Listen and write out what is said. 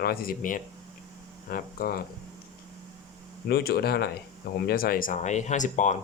140 เมตร นะครับ ก็ ไม่รู้จุได้เท่าไหร่แต่ผมจะใส่สาย 50 ปอนด์